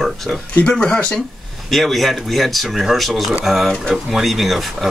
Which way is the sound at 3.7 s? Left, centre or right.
Centre.